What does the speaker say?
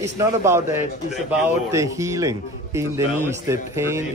It's not about that. It's about the healing in the knees, the pain.